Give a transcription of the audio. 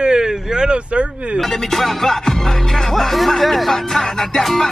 You ain't no service. Let me drive by. What is that?